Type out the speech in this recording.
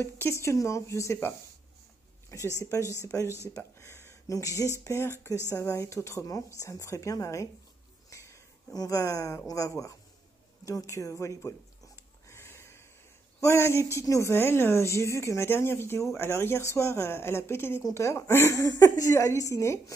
Questionnement, je sais pas. Je sais pas, je sais pas, je sais pas. Donc j'espère que ça va être autrement. Ça me ferait bien marrer. On va voir. Donc voilà, voilà. Voilà les petites nouvelles. J'ai vu que ma dernière vidéo, alors hier soir, elle a pété les compteurs. J'ai halluciné.